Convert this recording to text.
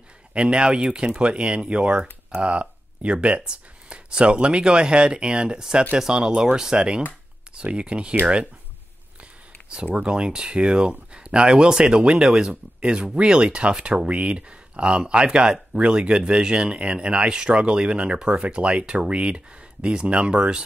And now you can put in your bits. So let me go ahead and set this on a lower setting so you can hear it. So we're going to, now I will say the window is really tough to read. I've got really good vision and I struggle even under perfect light to read these numbers.